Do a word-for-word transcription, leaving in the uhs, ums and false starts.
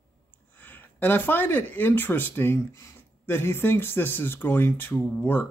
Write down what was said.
And I find it interesting that he thinks this is going to work.